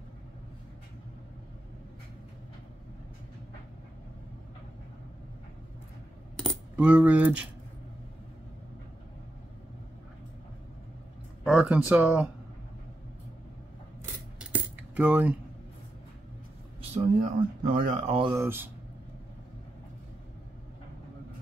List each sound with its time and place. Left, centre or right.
6.3 s coin: centre
11.4 s speech: centre
14.5 s cutlery: centre
16.9 s speech: right
18.3 s speech: centre